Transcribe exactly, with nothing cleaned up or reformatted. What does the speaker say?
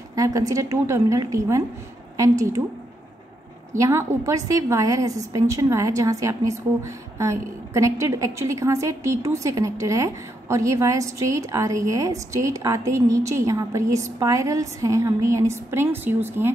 Now consider two terminal T one and T two. यहाँ ऊपर से वायर है, सस्पेंशन वायर, जहाँ से आपने इसको कनेक्टेड, एक्चुअली कहाँ से, टी टू से कनेक्टेड है, और ये वायर स्ट्रेट आ रही है। स्ट्रेट आते ही नीचे यहाँ पर ये स्पाइरल्स हैं, हमने यानी स्प्रिंग्स यूज़ किए हैं।